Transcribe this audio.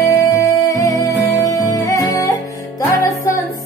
Tarasan.